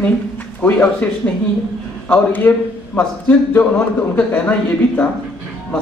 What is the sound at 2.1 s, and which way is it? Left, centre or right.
A man's voice, left.